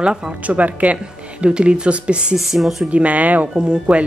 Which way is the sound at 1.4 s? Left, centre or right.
Right.